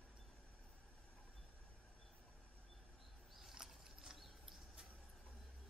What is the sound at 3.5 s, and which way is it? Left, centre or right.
Ratchet, centre.